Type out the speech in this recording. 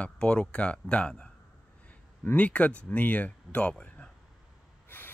Poruka dana. Nikad nije dovoljno.